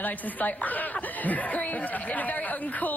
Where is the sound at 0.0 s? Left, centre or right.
Left.